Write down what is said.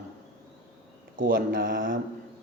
กวนน้ำ